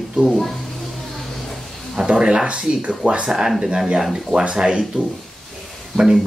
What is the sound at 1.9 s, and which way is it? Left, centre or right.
Speech, centre.